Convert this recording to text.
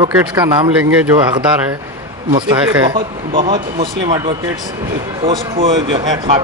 Advocates का नाम लेंगे जो हकदार है, मुस्तहिक है? बहुत बहुत मुस्लिम एडवोकेट्स पोस्ट को जो है।